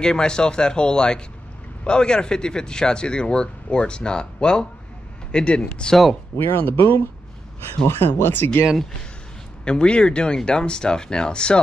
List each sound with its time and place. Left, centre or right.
0.0 s speech: centre
6.4 s speech: left
7.9 s speech: left
9.7 s speech: left